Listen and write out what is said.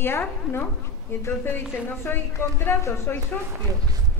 ¿No? Y entonces dice, no soy contrato, soy socio.